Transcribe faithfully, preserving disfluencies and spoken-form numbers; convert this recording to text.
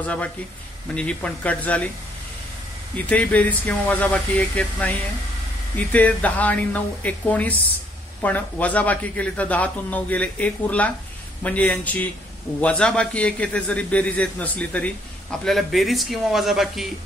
वजाबाकी, म्हणजे ही पण कट झाली. इथेही बेरीज किंवा वजाबाकी एक येत नाहीये. इथे दहा आणि नऊ एकोणीस, पण वजाबाकी केली तर दहातून नऊ गेले, एक उरला, म्हणजे यांची वजाबाकी एक येते जरी बेरीज येत नसली तरी. आपल्याला बेरीज किंवा वजाबाकी.